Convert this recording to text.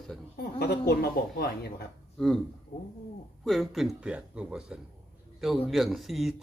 ซั่น โอ้ เขาตะโกนมาบอกพ่ออย่างเงี้ยเหรอครับ เออ โอ้ ควายมันเป็นแปดตัวว่าซั่น แต่ว่าเลี้ยงสี่